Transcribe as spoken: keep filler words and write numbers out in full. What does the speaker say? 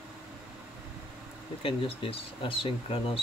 You can use this asynchronous.